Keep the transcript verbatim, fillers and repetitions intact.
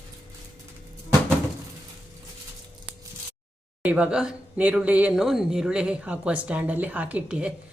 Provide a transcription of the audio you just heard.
ಇವಾಗ ನೀರುಳ್ಳಿಯನ್ನು ನೀರುಳ್ಳಿ ಹಾಕುವ ಸ್ಟ್ಯಾಂಡಲ್ಲಿ ಹಾಕಿಟ್ಟೆ.